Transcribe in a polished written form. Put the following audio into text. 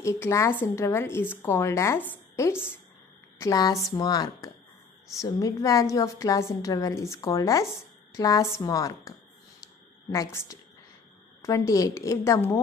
A class interval is called as its class mark. So mid value of class interval is called as class mark. Next, 28. If the